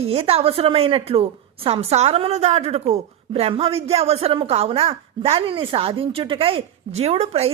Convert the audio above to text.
ఈత అవసరమైనట్లు సంసారమును దాటుటకు బ్రహ్మ విద్య అవసరము కావున దానిని సాధించుటకై జీవుడు.